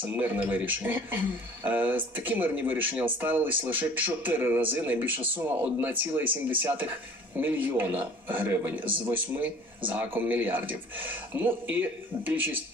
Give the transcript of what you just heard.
Мирне вирішення. Такі мирні вирішення стались лише чотири рази. Найбільша сума 1,7 мільйона гривень з 8 з гаком мільярдів. Ну і більшість.